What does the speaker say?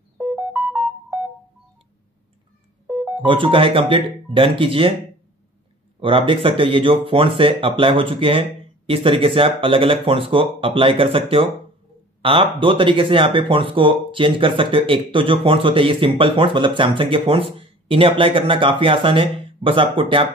हो चुका है कंप्लीट, डन कीजिए। और आप देख सकते हो ये जो फॉन्ट्स है अप्लाई हो चुके हैं। इस तरीके से आप अलग अलग फॉन्ट्स को अप्लाई कर सकते हो। आप दो तरीके से यहाँ पे फॉन्ट्स को चेंज कर सकते हो। एक तो जो फॉन्ट्स होते हैं ये सिंपल फॉन्ट्स, मतलब सैमसंग के फॉन्ट्स, इन्हें अप्लाई करना काफी आसान है। बस आपको टैप